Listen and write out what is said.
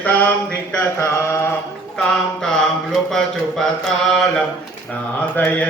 తాం ధికతాం తాం తాం లుపచుపతాళం నాదయ.